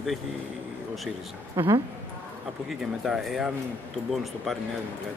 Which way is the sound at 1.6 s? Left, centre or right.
Right.